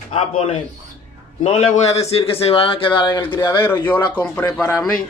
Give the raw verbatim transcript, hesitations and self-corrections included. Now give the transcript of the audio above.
a poner. No le voy a decir que se van a quedar en el criadero, yo la compré para mí.